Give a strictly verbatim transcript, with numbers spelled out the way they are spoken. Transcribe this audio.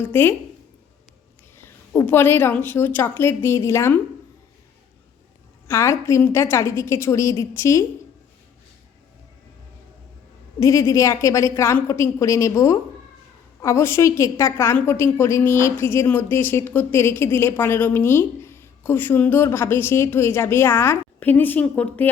বলতে উপরের অংশ চকলেট দিয়ে দিলাম আর ক্রিমটা চারিদিকে ছড়িয়ে দিচ্ছি। ধীরে ধীরে একেবারে ক্রাম কোটিং করে নেব। অবশ্যই কেকটা ক্রাম কোটিং করে নিয়ে ফ্রিজের মধ্যে সেট করতে রেখে দিলে পনেরো মিনিট খুব সুন্দরভাবে সেট হয়ে যাবে আর ফিনিশিং করতে।